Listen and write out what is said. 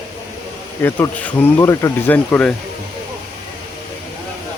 এত সুন্দর একটা ডিজাইন করে।